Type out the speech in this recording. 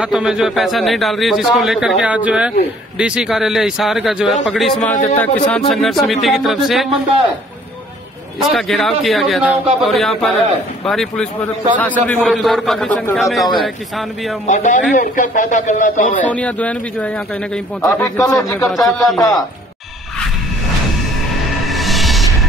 खातों में जो है पैसा नहीं डाल रही है, जिसको लेकर के आज जो है डीसी कार्यालय हिसार का जो है पगड़ी समाज जट्टा किसान संघर्ष समिति की तरफ से इसका घेराव किया गया था और यहाँ पर भारी पुलिस प्रशासन भी मौजूद है और काफी संख्या में जो है किसान भी मौजूद है और सोनिया दुहन भी जो है यहाँ कहीं ना कहीं पहुंची थी, जिनसे हमने बातचीत की है।